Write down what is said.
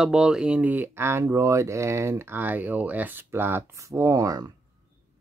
Available in the Android and iOS platform.